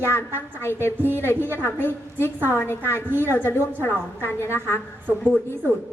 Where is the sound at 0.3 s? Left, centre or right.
Left.